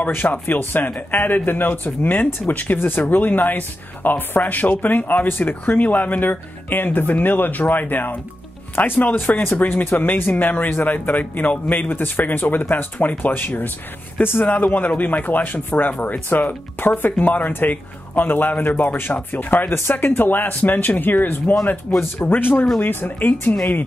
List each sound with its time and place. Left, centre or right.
0.5 s speech: left
21.9 s speech: left
22.2 s speech: left